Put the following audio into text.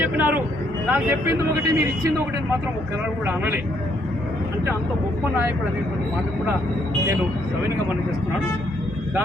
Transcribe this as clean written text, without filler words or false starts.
చెప్పినారు, నాకు చెప్పింది ఒకటి, మీరు ఇచ్చింది ఒకటి అని మాత్రం ఒక్కనాడు కూడా అనలే. అంటే అంత గొప్ప నాయకుడు అనేటువంటి మాట కూడా నేను సవినయంగా మనం చేస్తున్నాను.